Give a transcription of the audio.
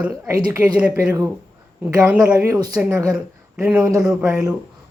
5 కేజీల పెరుగు, గాన్ల రవి, హుస్సేన్ నగర్, 200 రూపాయలు.